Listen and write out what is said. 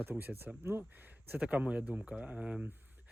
Трусяться. Ну, це така моя думка.